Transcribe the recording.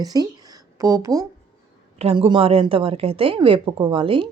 వేసి పోపు రంగు మారేంత వరకు అయితే వేపుకోవాలి.